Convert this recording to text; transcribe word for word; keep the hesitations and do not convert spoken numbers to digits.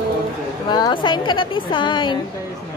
Wow, sign ka na, ti sign.